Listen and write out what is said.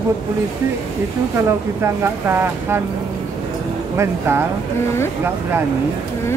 Politik itu kalau kita nggak tahan mental, nggak berani,